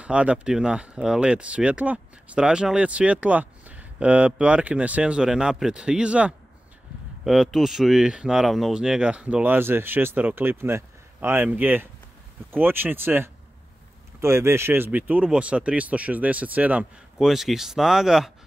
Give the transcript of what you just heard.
Adaptivna LED svjetla, stražnja LED svjetla, parkirne senzore naprijed i iza. Tu su i naravno uz njega dolaze šesteroklipne AMG kočnice. To je V6 biturbo sa 367 konjskih snaga.